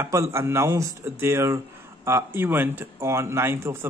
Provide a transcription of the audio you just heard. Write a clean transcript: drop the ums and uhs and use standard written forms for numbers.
Apple announced their event on 9th of